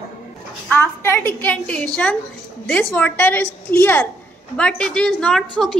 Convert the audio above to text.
After decantation, this water is clear, but it is not so clear.